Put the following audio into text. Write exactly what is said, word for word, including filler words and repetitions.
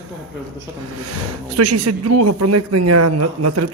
Того приводу, що там зареєстровано? сто шістдесят друга проникнення на, на територію.